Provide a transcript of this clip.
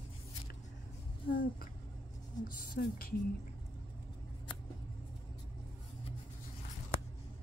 Look, that's so cute.